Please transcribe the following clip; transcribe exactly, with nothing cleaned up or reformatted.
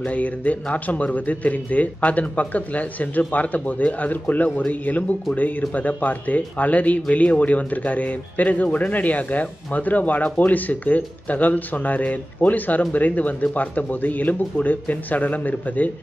இருந்து நாற்றம் வருவது தெரிந்து அதன் பக்கத்துல சென்று பார்த்தபோது அதற்குள்ள ஒரு எலும்புக்கூடு இருப்பதை பார்த்து அலறி வெளியே ஓடி வந்திருக்காரு. பிறகு உடனடியாக மதுரவாடா போலீசுக்கு தகவல் சொன்னாரு. போலீசாரும் விரைந்து வந்து பார்த்தபோது எலும்புக்கூடு பெண் சடலம் இருப்பது.